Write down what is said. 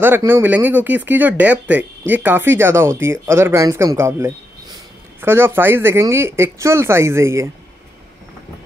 रखने को मिलेंगे, क्योंकि इसकी जो डेप्थ है ये काफ़ी ज़्यादा होती है अदर ब्रांड्स के मुकाबले। इसका जो आप साइज़ देखेंगे, एक्चुअल साइज़ है ये।